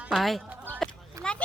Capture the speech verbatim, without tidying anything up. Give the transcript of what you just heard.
ไป